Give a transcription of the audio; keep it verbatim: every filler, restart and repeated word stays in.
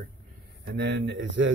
And then it says